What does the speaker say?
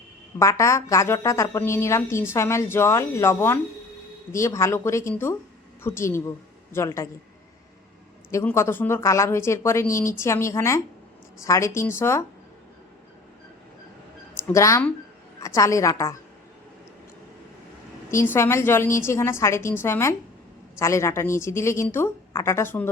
বাটা গাজরটা, তারপর নিয়ে নিলাম 300 ml জল, লবণ দিয়ে ভালো করে কিন্তু ফুটিয়ে নিব জলটাকে। দেখুন কত সুন্দর কালার হয়েছে। এরপরে নিয়ে নিচ্ছি আমি এখানে 350 গ্রাম চালের আটা। 300 ml জল নিয়েছি, এখানে 350 ml চালের আটা নিয়েছি। দিলে কিন্তু আটাটা সুন্দর।